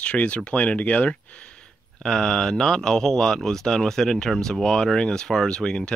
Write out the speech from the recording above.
Trees are planted together. Not a whole lot was done with it in terms of watering as far as we can tell.